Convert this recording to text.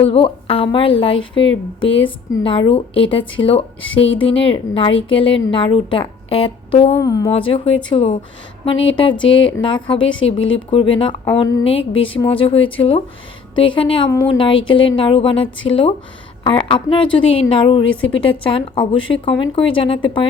বলবো আমার লাইফের বেস্ট নাড়ু এটা ছিল। সেই দিনের নারিকেলের নাড়ুটা এত মজা হয়েছিল, মানে এটা যে না খাবে সে বিলিভ করবে না, অনেক বেশি মজা হয়েছিল। তো এখানে আম্মু নারিকেলের নাড়ু বানাচ্ছিল। আর আপনারা যদি এই নাড়ুর রেসিপিটা চান অবশ্যই কমেন্ট করে জানাতে পারেন।